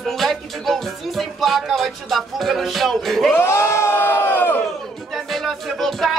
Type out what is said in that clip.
Moleque de golzinho sem placa vai te dar fuga no chão. Então é melhor você voltar.